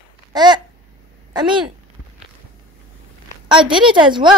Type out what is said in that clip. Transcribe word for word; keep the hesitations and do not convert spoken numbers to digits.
Uh, I mean, I did it as well.